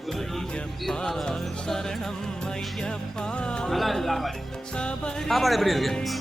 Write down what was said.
சாப்பாடு எப்படி இருக்கு?